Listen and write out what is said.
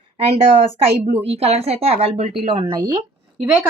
And sky blue, ఈ colours అయితే అవైలబిలిటీలో ఉన్నాయి. ఇవే.